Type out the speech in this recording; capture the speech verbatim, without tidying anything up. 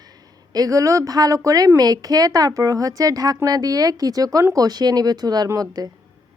এগুলো ভালো করে মেখে তারপর হচ্ছে ঢাকনা দিয়ে কিছুক্ষণ কষিয়ে নিবে চুলার মধ্যে।